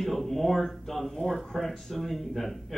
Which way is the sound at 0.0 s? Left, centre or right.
Centre.